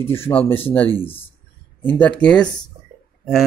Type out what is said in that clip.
Institutional machineries. In that case,